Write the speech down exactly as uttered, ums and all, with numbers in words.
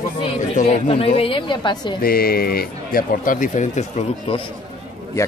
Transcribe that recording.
En todo el mundo de, de aportar diferentes productos. Y